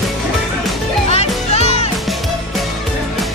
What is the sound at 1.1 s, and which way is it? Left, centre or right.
Music, centre.